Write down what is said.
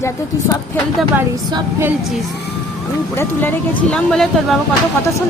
যাতে তুই সব ফেলতে পারিস, সব ফেলছিস। আমি উপরে তুলে রেখেছিলাম বলে তোর বাবা কত কথা শোনা।